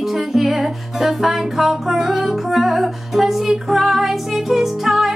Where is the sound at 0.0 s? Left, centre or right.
Centre.